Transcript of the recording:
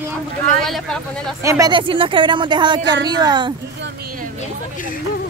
Me duele para ponerlo así. En vez de decirnos que hubiéramos dejado aquí arriba.